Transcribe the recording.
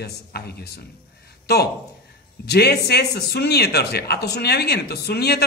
Yes, આવી ગયો શૂન્ય. તો જે શેષ શૂન્યેતર છે, આ તો શૂન્ય આવી ગઈ ને, તો શૂન્યેતર.